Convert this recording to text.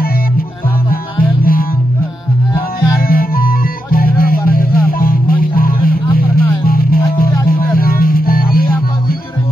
And Upper Nile, aya nhiaar inu kɔc Greater Bahr el Ghazal, kɔc Greater Upper Nile, acï ya cï dɛ̈t röt, abï ya kɔc wën cï röt.